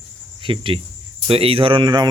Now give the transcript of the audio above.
50। তো এই ধরনের আমরা।